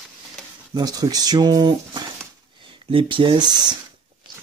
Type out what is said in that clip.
L'instruction, les pièces.